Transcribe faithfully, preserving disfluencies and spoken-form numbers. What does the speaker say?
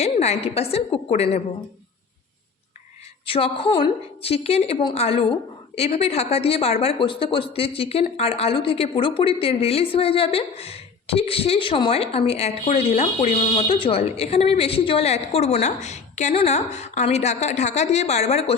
Ninety percent cook করে নেব। যখন চিকেন এবং আলু এইভাবে ঢাকা দিয়ে বারবার কষতে কষতে চিকেন আর আলু থেকে পুরোপুরি তেল রিলিজ হয়ে যাবে, ঠিক সেই সময় আমি অ্যাড করে দিলাম পরিমাণ মতো জল। এখানে আমি বেশি জল অ্যাড করব না, কেননা আমি ঢাকা ঢাকা দিয়ে বারবার।